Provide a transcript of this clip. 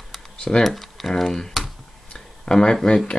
So there. I might make.